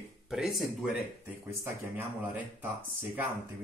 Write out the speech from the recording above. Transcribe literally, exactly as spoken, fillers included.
Prese due rette, questa chiamiamola retta secante.